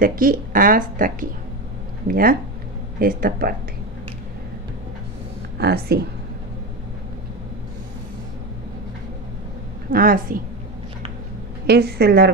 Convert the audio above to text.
De aquí hasta aquí, ¿ya? Esta parte. Así. Así. Ese es el largo.